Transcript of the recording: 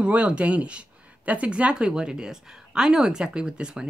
Royal Danish. That's exactly what it is. I know exactly what this one